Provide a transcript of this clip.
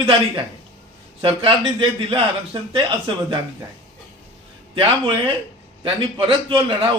असंवैधानिक आहे. सरकारने जे दिलं आरक्षण ते असंवैधानिक आहे. त्यामुळे त्यांनी परत जो लढा.